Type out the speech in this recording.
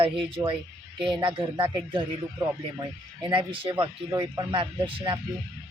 દહેજ હોય કે એના ઘરના કંઈક ઘરેલું પ્રોબ્લેમ હોય, એના વિશે વકીલોએ પણ માર્ગદર્શન આપ્યું.